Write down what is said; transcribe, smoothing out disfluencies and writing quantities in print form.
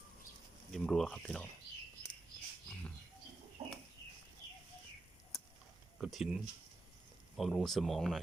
ริมรั้วครับพี่น้อง กระถิน บำรุงสมองหน่อย